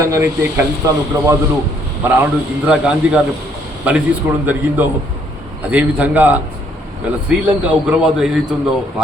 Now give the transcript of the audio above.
విధంగానైతే ఖలిస్తాన్ ఉగ్రవాదులు మరి ఆనాడు ఇందిరాగాంధీ గారిని బలి తీసుకోవడం జరిగిందో, అదేవిధంగా ఇవాళ శ్రీలంక ఉగ్రవాదులు ఏదైతుందో.